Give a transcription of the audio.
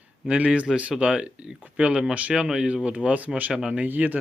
Не лізли сюди і купили машину, і от у вас машина не їде.